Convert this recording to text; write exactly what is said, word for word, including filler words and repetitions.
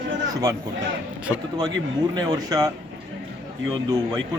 ಶುಭ ಕೋರ್ತಾ ಇದ್ದೀನಿ. ಸತತವಾಗಿ ಮೂರನೇ ವರ್ಷ ಈ ಒಂದು ವೈಕುಂಠ.